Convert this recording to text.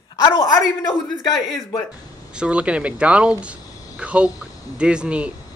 I don't even know who this guy is, but... So we're looking at McDonald's, Coke, Disney,